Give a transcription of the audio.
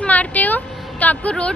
मारते हो तो आपको रोड।